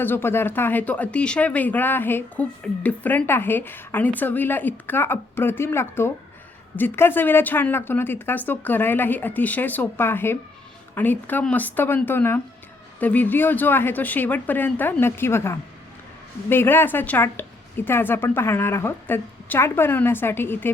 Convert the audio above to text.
जो पदार्थ आहे तो अतिशय वेगळा आहे, खूप डिफरंट आहे आणि चवीला इतका अप्रतिम लागतो. जितका चवीला छान लागतो ना तितकाच तो करायलाही अतिशय सोपा आहे आणि इतका मस्त बनतो ना. तर व्हिडिओ जो आहे तो शेवटपर्यंत नक्की बघा. वेगळा असा चाट इथे आज आपण पाहणार आहोत. तर चाट बनवण्यासाठी इथे